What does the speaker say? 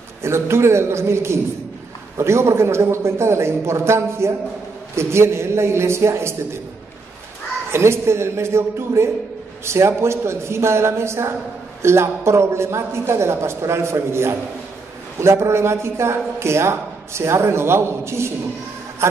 En octubre del 2015. Lo digo porque nos demos cuenta de la importancia que tiene en la Iglesia este tema. En este del mes de octubre se ha puesto encima de la mesa la problemática de la pastoral familiar, una problemática que se ha renovado muchísimo.